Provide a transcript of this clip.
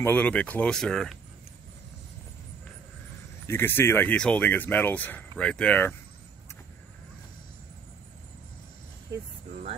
A little bit closer, you can see like he's holding his medals right there. His